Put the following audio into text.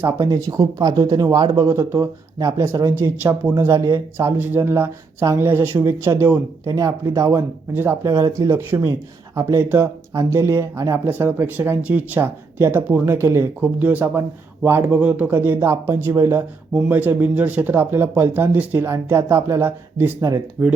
आपण याची खूप आतुरतेने वाट बघत होतो आणि आपल्या सर्वांची इच्छा पूर्ण झाली आहे. चालू सीझनला चांगल्या अशा शुभेच्छा देऊन त्यांनी आपली दावण म्हणजेच आपल्या घरातली लक्ष्मी आपल्या इथं आणलेली आहे आणि आपल्या सर्व प्रेक्षकांची इच्छा ती आता पूर्ण केली आहे. खूप दिवस आपण वाट बघत होतो कधी एकदा आप्पांची बैलं मुंबईच्या बिनजोड क्षेत्रात आपल्याला पलताना दिसतील आणि ते आता आपल्याला दिसणार आहेत. व्हिडिओ.